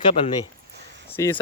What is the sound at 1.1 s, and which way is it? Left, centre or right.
Speech, centre.